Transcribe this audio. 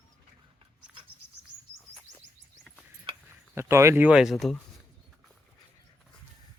Towel ही व्हायचा तो.